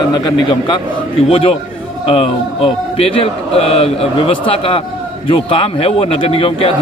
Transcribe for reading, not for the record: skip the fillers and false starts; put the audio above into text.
नगर निगम का कि वो जो पेयजल व्यवस्था का जो काम है वो नगर निगम के।